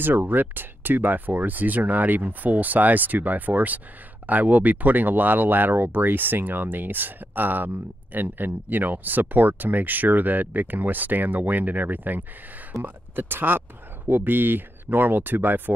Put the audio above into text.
These are ripped 2x4s. These are not even full-size 2x4s. I will be putting a lot of lateral bracing on these, and you know, support to make sure that it can withstand the wind and everything. The top will be normal 2x4.